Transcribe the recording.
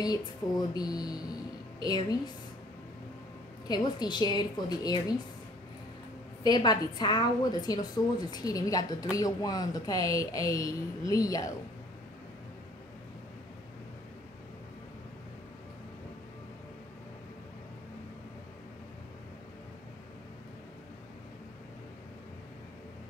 For the Aries. Okay, what's the Chariot for the Aries? Fed by the Tower, the Ten of Swords is hidden. We got the Three of Wands, okay, a Leo.